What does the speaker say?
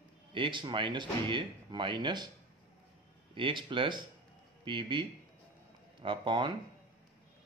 X minus PA minus X plus PB upon।